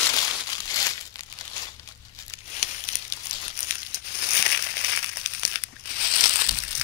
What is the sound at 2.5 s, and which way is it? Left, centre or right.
Crumpling, left.